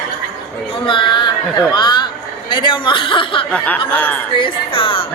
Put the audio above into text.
เอามาแต่ว่าไม่ได้เอามา เอามาจากสวิสค่ะ